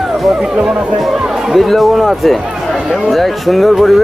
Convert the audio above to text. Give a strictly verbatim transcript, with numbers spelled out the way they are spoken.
Bit লবণ আছে, bit লবণও আছে। যাই সুন্দর পরিবেশ।